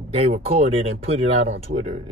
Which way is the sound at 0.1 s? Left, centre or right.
Right.